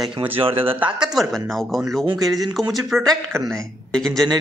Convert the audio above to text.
कि मुझे और ज्यादा ताकतवर बनना होगा उन लोगों के लिए जिनको मुझे प्रोटेक्ट करना है। लेकिन जनरली।